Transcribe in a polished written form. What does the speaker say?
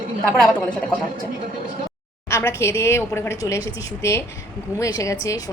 তারপর আবার তোমাদের সাথে কথা হচ্ছে। আমরা খেয়ে দিয়ে ওপরে ঘরে চলে এসেছি শুতে, ঘুমও এসে গেছে।